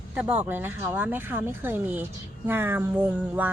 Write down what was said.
แต่บอกเลยนะคะว่าแม่ค้าไม่เคยมีงามวงวาน